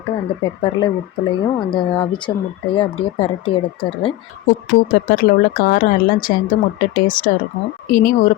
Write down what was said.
அந்த பெப்பரில் உப்புலையும் அந்த அவிச்ச முட்டையை அப்படியே பரட்டி எடுத்துடுறேன். உப்பு பெப்பரில் உள்ள காரம் எல்லாம் சேர்ந்து முட்டை டேஸ்ட்டாக இருக்கும். இனி ஒரு